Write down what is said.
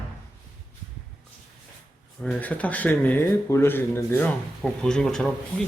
세탁실 및 보일러실이 있는데요. 보신 것처럼 폭이